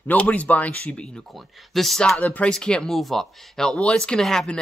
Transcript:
Nobody's buying Shiba Inu coin. The price can't move up. Now, what's going to happen?